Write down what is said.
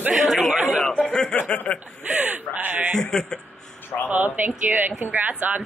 Do ortho. All right. Well, thank you, and congrats on